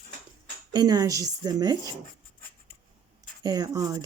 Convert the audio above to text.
Enerjisi demek. EAG.